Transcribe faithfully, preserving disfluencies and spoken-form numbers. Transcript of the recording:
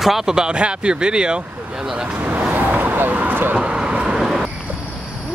Crop about half your video. Yeah, I'm not actually. That was so.